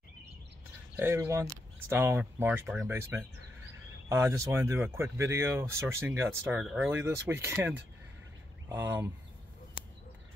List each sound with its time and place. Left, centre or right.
0.9 s speech: centre